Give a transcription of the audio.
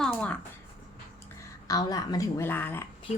เราอะ เอาละมันถึงเวลาแหละที่